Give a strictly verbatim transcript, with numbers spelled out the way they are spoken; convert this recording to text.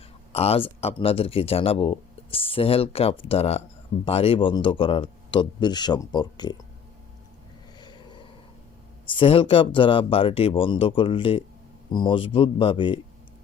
আজ আপনাদেরকে জানাবো সেহেল কাপ দ্বারা বাড়ি বন্ধ করার তদবির সম্পর্কে। সেহেল কাপ দ্বারা বাড়িটি বন্ধ করলে মজবুতভাবে।